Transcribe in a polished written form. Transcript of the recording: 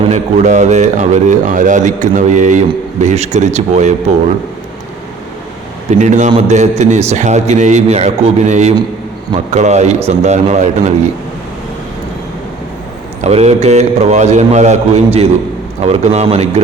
കൂടാതെ അവർ ആരാധിക്കുന്നവയെയും ബഹിഷ്കരിച്ചു പോയപ്പോൾ പിന്നീട് നാം അദ്ദേഹത്തിന് ഇസ്ഹാക്കിനെയും യാക്കൂബിനെയും മക്കളായി, സന്താനങ്ങളായിട്ട് നൽകി. അവരെയൊക്കെ പ്രവാചകന്മാരാക്കുകയും ചെയ്തു. അവർക്ക് നാം അനുഗ്രഹം.